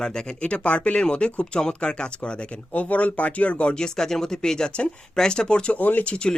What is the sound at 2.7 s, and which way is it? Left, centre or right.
Speech, left.